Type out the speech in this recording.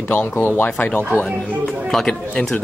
Dongle, Wi-Fi dongle, and plug it into